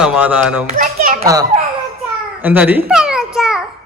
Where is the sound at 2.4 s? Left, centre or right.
Centre.